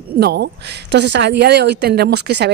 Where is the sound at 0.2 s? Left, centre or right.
Right.